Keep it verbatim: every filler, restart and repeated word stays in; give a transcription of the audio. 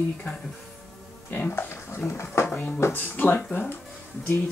Kind of game. I think Wayne would like that. D.